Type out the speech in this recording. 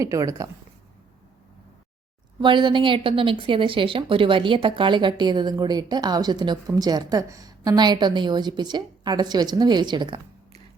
ഇട്ട് കൊടുക്കാം. വഴുതനങ്ങ ഇട്ടൊന്ന് മിക്സ് ചെയ്ത ശേഷം ഒരു വലിയ തക്കാളി കട്ട് ചെയ്തതും കൂടി ഇട്ട് ആവശ്യത്തിന് ഉപ്പും ചേർത്ത് നന്നായിട്ടൊന്ന് യോജിപ്പിച്ച് അടച്ചു വെച്ചൊന്ന് വേവിച്ചെടുക്കാം.